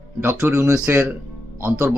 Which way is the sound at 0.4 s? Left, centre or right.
Right.